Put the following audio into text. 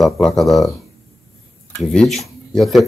Da placa de vídeo e até.